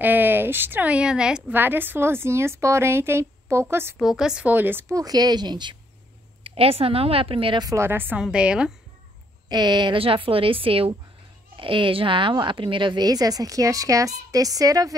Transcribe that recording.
É estranha, né? Várias florzinhas, porém tem poucas, poucas folhas. Por quê, gente? Essa não é a primeira floração dela. Ela já floresceu já a primeira vez. Essa aqui acho que é a terceira vez.